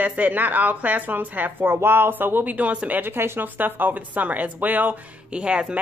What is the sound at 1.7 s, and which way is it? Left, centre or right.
Speech, right.